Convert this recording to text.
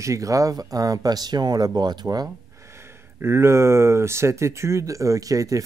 Grave à un patient en laboratoire. Cette étude qui a été